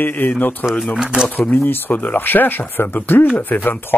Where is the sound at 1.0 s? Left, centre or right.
Centre.